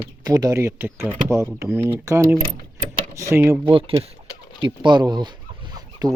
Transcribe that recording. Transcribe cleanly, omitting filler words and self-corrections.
Подарити пару домініканів синьобоких і пару.